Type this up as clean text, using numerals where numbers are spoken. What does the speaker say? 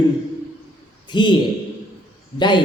ที่ได้